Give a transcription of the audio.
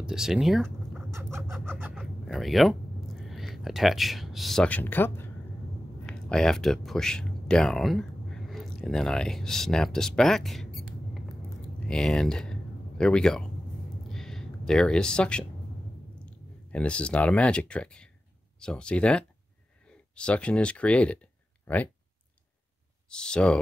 Put this in here. There we go. Attach suction cup. I have to push down, and then I snap this back, and there we go. There is suction. And this is not a magic trick. So see that? Suction is created, right? So